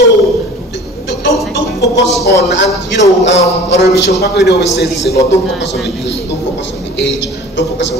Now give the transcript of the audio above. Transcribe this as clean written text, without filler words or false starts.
So don't focus on, and you know, Honorable Bishop Fakorede always says this a lot, don't focus on the youth, don't focus on the age, don't focus on